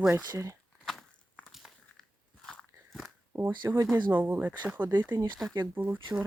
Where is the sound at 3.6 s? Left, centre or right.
Right.